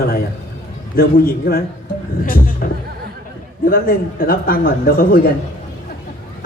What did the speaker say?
อะไรอ่ะ เรื่องผู้หญิงใช่ไหม เดี๋ยวแป๊บนึงแต่รับตังค์ก่อน เดี๋ยวค่อยคุยกัน